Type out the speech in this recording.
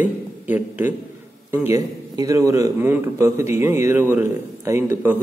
8. இங்கே இதில் ஒரு 3 பகுதியும் இதில் ஒரு 5 பகுதி.